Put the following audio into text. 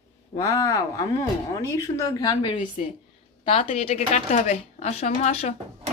Wow আম্মু, অনেক সুন্দর ঘ্রাণ বের হয়েছে। তাড়াতাড়ি এটাকে কাটতে হবে। আসো আম্মু আসো।